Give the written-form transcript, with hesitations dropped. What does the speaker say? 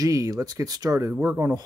Let's get started. We're going to